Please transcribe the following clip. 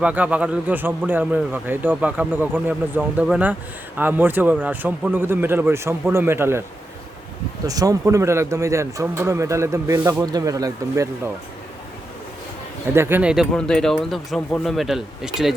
পাখাটা কিন্তু সম্পূর্ণ অ্যালুমিনিয়ামের পাখা। এটাও পাখা আপনি কখনোই আপনার জং দেবে না আর মরচে পাবেন না। আর সম্পূর্ণ কিন্তু মেটাল বডি, সম্পূর্ণ মেটালের। তো সম্পূর্ণ মেটাল একদম, এই দেখেন সম্পূর্ণ মেটাল একদম, বেলটা পর্যন্ত মেটাল একদম, বেলটাও এই দেখেন এটা পর্যন্ত সম্পূর্ণ মেটাল স্টিলের।